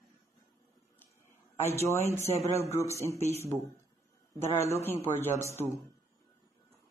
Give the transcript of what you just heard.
I joined several groups in Facebook that are looking for jobs too.